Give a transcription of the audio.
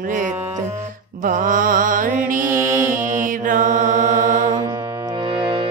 Vani Ram.